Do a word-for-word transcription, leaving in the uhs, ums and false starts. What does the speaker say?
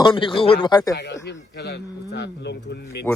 นี่คือวุ่นวาย ถ่ายกับที่ขนาดอุตส่าห์ลงทุนเหม็น